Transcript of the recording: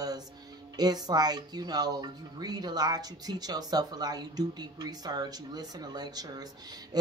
It's like, you know, you read a lot, you teach yourself a lot, you do deep research, you listen to lectures.